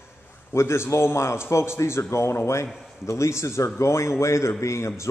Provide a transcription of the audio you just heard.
With this low miles, folks, these are going away. The leases are going away. They're being absorbed.